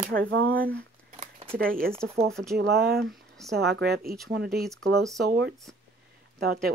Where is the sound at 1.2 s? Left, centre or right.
Right.